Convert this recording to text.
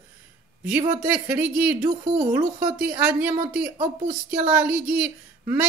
V životech lidí duchů hluchoty a němoty opustila lidi.